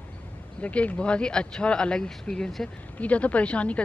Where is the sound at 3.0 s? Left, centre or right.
Centre.